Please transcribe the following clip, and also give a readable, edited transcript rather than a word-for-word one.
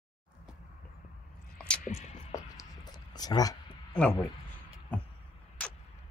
Ça va? Non, oui.